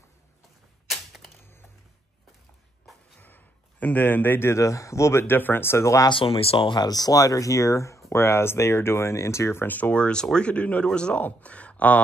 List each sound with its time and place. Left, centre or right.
0.8 s typewriter: centre
3.2 s speech: left
5.2 s speech: left
6.7 s speech: left
9.7 s speech: left